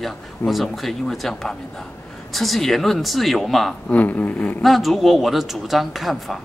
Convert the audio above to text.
样，我怎么可以因为这样罢免他？这是言论自由嘛。那如果我的主张看法，